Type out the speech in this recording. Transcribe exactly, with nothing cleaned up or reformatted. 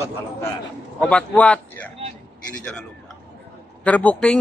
Obat kuat. Ya, ini jangan lupa. Terbukti.